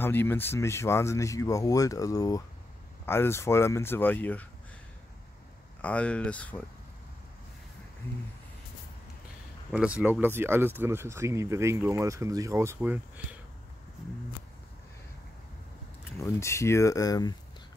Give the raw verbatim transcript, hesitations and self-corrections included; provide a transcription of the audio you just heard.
Haben die Minzen mich wahnsinnig überholt, also alles voller Minze war hier. Alles voll. Und das Laub lasse ich alles drin, das regen die Regenwürmer, das können sie sich rausholen. Und hier ähm,